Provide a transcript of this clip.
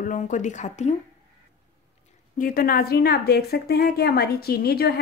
लोगों को दिखाती हूँ। जी तो नाज़रीन, आप देख सकते हैं कि हमारी चीनी जो है।